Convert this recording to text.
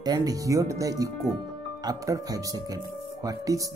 And heard the echo after 5 seconds. What is